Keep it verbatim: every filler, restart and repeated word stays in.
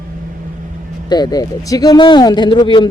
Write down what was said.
네네네. 지금은 덴드로비움.